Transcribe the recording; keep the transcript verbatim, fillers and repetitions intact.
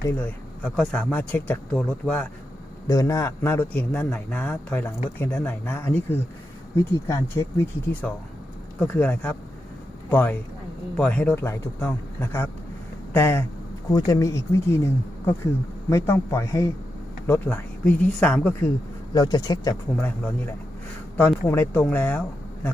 ได้เลย แล้วก็สามารถเช็คจากตัวรถว่า เดินหน้าหน้ารถเอียงด้านไหนนะ ถอยหลังรถเอียงด้านไหนนะ อันนี้คือวิธีการเช็ควิธีที่ สอง ก็คืออะไรครับ ปล่อย ไหลเอง ปล่อยให้รถไหลถูกต้องนะครับ แต่ครูจะมีอีกวิธีหนึ่งก็คือไม่ต้องปล่อยให้ รถไหล วิธีที่ สาม ก็คือเราจะเช็คจากพวงมาลัยของเรานี่แหละ ตอนพวงมาลัยตรงแล้วนะ